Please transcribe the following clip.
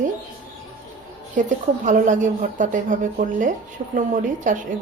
খেতে খুব ভালো লাগে ভর্তাটা এভাবে করলে। শুকনো মরিচ আর।